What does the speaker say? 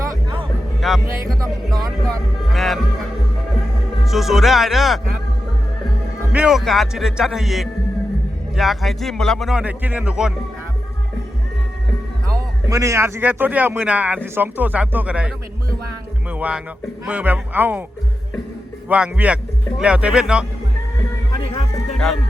ครับ เหนื่อยก็ต้องนอนก่อน แมนสู้ๆได้อไอ้เด้อ ครับ มีโอกาสที่ได้จัดให้อีก อยากให้ทีมบรับมานอนได้กินกันทุกคน ครับเอา มือนี้อาจสิแค่ตัวเดียวมือหน้าอาจสิสองตัวสามตัวก็ได้ ต้องเป็นมือวาง มือวางเนาะมือแบบเอ้าว่างเวียกแล้วแต่เบ็ดเนาะ อันนี้ครับ ครับ